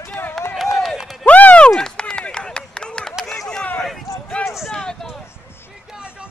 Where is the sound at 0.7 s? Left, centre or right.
Centre.